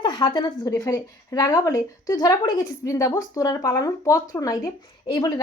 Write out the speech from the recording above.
হাতে নাতে ধরে ফেলে। রাঙা বলে, তুই ধরা পড়ে গেছিস বৃন্দা বোস, তোর আর পালানোর পত্র নাই রে। এই বলে।